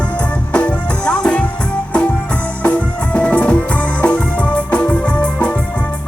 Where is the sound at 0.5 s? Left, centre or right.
Centre.